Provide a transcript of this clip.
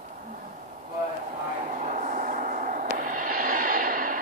But I just.